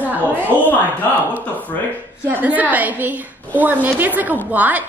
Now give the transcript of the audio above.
That way? Oh my god, what the frick? Yeah, that's a baby. Or maybe it's like a watch.